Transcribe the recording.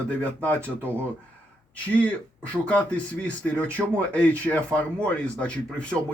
19-го, чи шукати свій стиль? От чому HF Armory, значить, при всьому